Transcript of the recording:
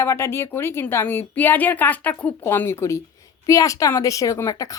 বাটা দিয়ে করি, কিন্তু আমি পেঁয়াজের কাজটা খুব কমই করি। পেঁয়াজটা আমাদের সেরকম একটা।